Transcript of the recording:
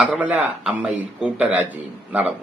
മാത്രമല്ല, അമ്മയിൽ കൂട്ടരാജിയും നടന്നു.